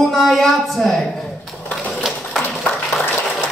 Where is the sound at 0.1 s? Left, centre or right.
Centre.